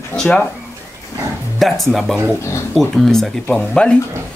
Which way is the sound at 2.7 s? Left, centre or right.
Centre.